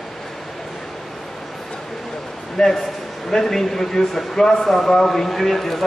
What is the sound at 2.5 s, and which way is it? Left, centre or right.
Speech, centre.